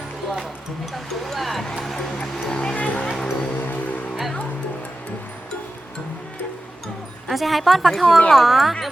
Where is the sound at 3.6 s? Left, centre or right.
Left.